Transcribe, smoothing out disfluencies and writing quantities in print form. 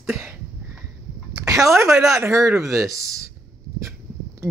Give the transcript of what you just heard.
How have I not heard of this?